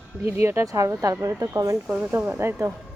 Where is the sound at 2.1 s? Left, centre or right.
Right.